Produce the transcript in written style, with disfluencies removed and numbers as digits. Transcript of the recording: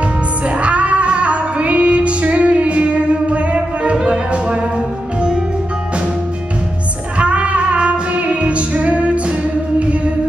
So I'll be true to you, well, well, well, well. So I'll be true to you.